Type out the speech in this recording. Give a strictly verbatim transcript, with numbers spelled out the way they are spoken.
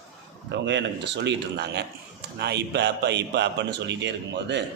அவங்க எனக்கு சொல்லிக்கிட்டு இருந்தாங்க. நான் இப்போ அப்போ இப்போ அப்போன்னு சொல்லிகிட்டே இருக்கும்போது.